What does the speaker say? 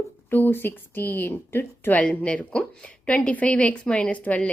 260 into 12னு இருக்கும். 25x minus 12.